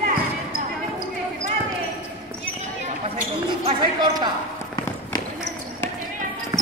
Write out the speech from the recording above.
Pasa y corta, pasa y corta.